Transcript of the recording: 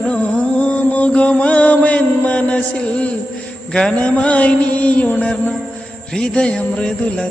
മുഖമാമൻ മനസ്സിൽ ഘനമായി നീ ഉണർന്നു, ഹൃദയം മൃദുല.